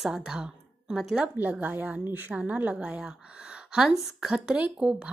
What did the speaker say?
साधा मतलब लगाया, निशाना लगाया। हंस खतरे को।